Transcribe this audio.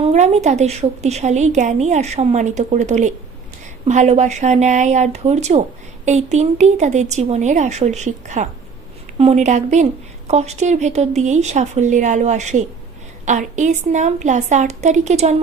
সংগ্রামই তাদের শক্তিশালী, জ্ঞানী আর সম্মানিত করে তোলে। ভালোবাসা, ন্যায় আর ধৈর্য, এই তিনটিই তাদের জীবনের আসল শিক্ষা। মনে রাখবেন, কষ্টের ভেতর দিয়েই সাফল্যের আলো আসে। আর এস নাম প্লাস 8 তারিখে জন্ম।